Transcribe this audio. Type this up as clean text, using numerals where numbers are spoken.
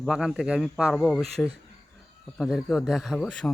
বাগান থেকে আমি পারবো অবশ্যই আপনাদেরকেও দেখাবো।